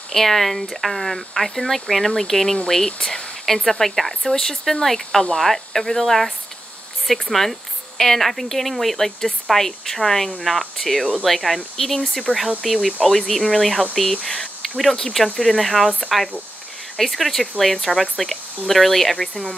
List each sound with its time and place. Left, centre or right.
0.1 s speech: centre
14.2 s a sound: centre
14.8 s speech: centre
19.1 s speech: left